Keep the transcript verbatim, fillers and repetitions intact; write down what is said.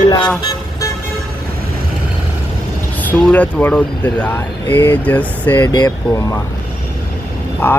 સુરત વડોદરા એ જશે ડેપોમાં. આ.